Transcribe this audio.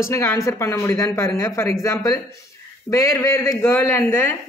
கொஸ்டினுக்கு ஆன்சர் பண்ண முடியுதான்னு பாருங்கள். For example, where were the girl and the